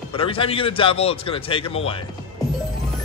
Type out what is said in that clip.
But every time you get a devil, it's going to take him away.